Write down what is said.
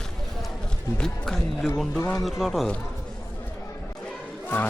ഇത് കല്ല് കൊണ്ട് പണിതിട്ടുള്ള കേട്ടോ.